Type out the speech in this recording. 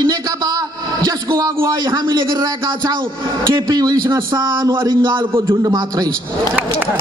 नेकपा जसको अगुवाई हामीले गरिरहेका छौँ, केपी ओलीसँग सानो अरिङ्गालको झुन्ड मात्रै छ।